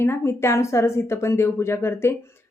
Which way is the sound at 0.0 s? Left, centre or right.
Left.